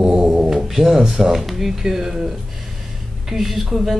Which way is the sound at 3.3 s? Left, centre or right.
Centre.